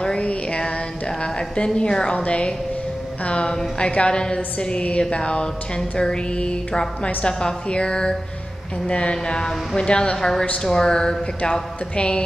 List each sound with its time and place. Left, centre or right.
0.2 s music: left
1.2 s a woman's voice: left